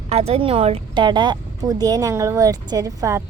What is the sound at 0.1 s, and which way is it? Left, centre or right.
Speech, right.